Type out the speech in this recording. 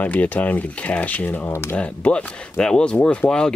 Might be a time you can cash in on that. But that was worthwhile.